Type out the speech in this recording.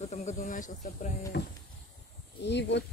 В этом году начался проект. И вот.